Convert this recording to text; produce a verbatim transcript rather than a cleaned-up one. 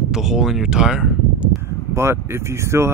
the hole in your tire. But if you still